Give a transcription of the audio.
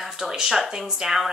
I have to like shut things down.